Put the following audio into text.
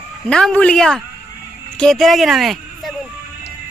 नाम भूल गया। के तेरा क्या नाम है?